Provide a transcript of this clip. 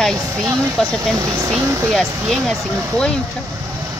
A 5, a 75 y a 100, a 50.